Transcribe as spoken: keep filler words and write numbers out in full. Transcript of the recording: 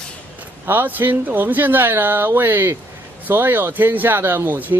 好，请我们现在呢，为所有天下的母亲。